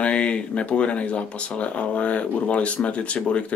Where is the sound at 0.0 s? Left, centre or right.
Left.